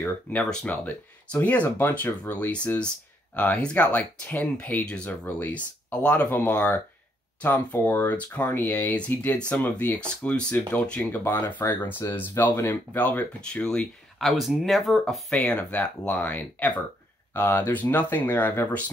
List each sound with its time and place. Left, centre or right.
0.4 s speech: centre
7.8 s speech: left
13.5 s speech: centre
14.2 s speech: centre; by 18.7 s left